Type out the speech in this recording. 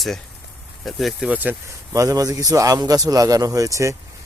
দেখতে পাচ্ছেন মাঝে মাঝে কিছু আম গাছও লাগানো হয়েছে।